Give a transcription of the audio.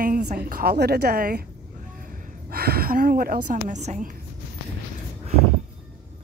And call it a day. I don't know what else I'm missing.